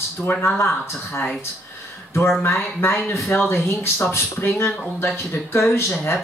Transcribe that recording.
Door nalatigheid. Door mijnenvelden hinkstap springen omdat je de keuze hebt.